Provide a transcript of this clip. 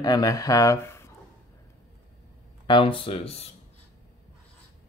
And a half ounces.